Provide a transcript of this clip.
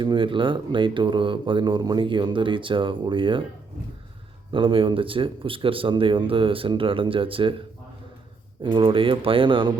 அஜ்மீரில் night ஒரு 11 மணிக்கு வந்து ரீச் ஆகக்கூடிய நிலைமை வந்துச்சு. புஷ்கர் சந்தை வந்து சென்று அடைஞ்சாச்சு. எங்களுடைய பயண அனுபவம்.